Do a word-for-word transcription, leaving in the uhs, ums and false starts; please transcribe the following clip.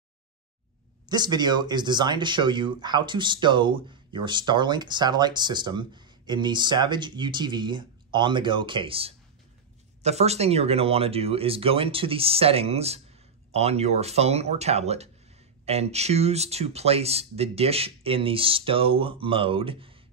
This video is designed to show you how to stow your Starlink satellite system in the Savage U T V on-the-go case. The first thing you're gonna wanna do is go into the settings on your phone or tablet and choose to place the dish in the stow mode.